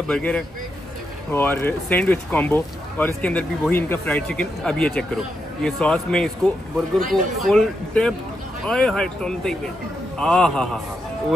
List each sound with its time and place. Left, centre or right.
0.1 s speech: centre